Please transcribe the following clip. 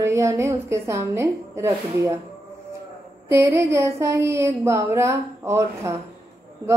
ने उसके सामने रख दिया। तेरे जैसा ही एक बावरा और था।